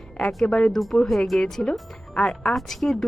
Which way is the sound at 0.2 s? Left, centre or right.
Centre.